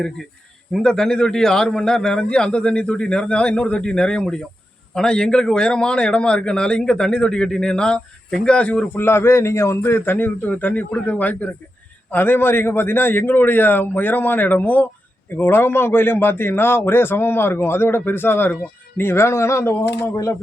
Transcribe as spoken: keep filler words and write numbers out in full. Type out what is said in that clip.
இருக்குது. இந்த தண்ணி தொட்டி ஆறு மணி நேரம் நிறைஞ்சி அந்த தண்ணி தொட்டி நிறைஞ்சாதான் இன்னொரு தொட்டி நிறைய முடியும். ஆனால் எங்களுக்கு உயரமான இடமா இருக்கனால இங்கே தண்ணி தொட்டி கட்டினீங்கன்னா தென்காசி ஊர் ஃபுல்லாகவே நீங்கள் வந்து தண்ணி விட்டு தண்ணி கொடுக்க வாய்ப்பு இருக்குது. அதே மாதிரி எங்கே பார்த்தீங்கன்னா எங்களுடைய உயரமான இடமும் எங்கள் உலகம்மா கோயிலையும் பார்த்தீங்கன்னா ஒரே சமமாக இருக்கும். அதை விட பெருசாக தான் இருக்கும். நீங்கள் வேணும் வேணால் அந்த உலகம்மா கோயிலை.